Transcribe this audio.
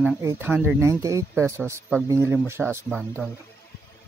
Ng 898 pesos pag binili mo siya as bundle.